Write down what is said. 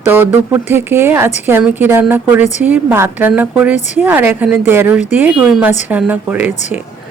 তো দুপুর থেকে আজকে আমি কি রান্না করেছি, ভাত রান্না করেছি, আর এখানে ঢেঁড়স দিয়ে রুই মাছ রান্না করেছি।